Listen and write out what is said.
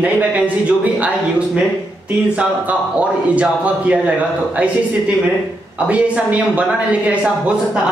नई वैकेंसी जो भी आएगी उसमें 3 साल का और इजाफा किया जाएगा। तो ऐसी स्थिति में अभी ऐसा नियम बना नहीं, लेकिन ऐसा हो सकता है।